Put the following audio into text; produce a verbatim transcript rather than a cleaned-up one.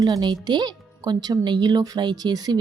అయితే కొంచెం నెయ్యిలో ఫ్రై చేసి.